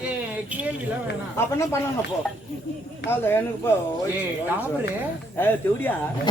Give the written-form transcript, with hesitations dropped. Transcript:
ஏய், கேள்விலாம் வேணாம். அப்ப என்ன பண்ணணும்? போ, அதான் எனக்கு போ. ஏய், டாபரு. ஏ தேவடியா.